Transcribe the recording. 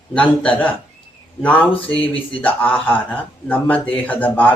ನಂತರ ನಾವು ಸೇವಿಸಿದ ಆಹಾರ ನಮ್ಮ ದೇಹದ.